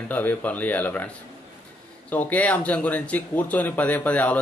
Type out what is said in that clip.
అవే పనులు చేయాలి friends. So ఒకే అంశం గురించి కూర్చొని పదే పదే.